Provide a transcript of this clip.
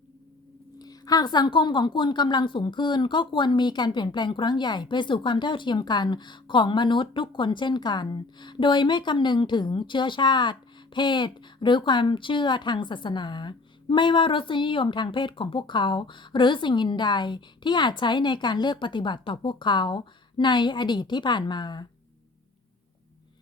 หากสังคมของคุณกำลังสูงขึ้น ก็ควรมีการเปลี่ยนแปลงครั้งใหญ่ไปสู่ความเท่าเทียมกันของมนุษย์ทุกคนเช่นกัน โดยไม่คำนึงถึงเชื้อชาติ เพศ หรือความเชื่อทางศาสนา ไม่ว่ารสนิยมทางเพศของพวกเขา หรือสิ่งอื่นใดที่อาจใช้ในการเลือกปฏิบัติต่อพวกเขาในอดีตที่ผ่านมา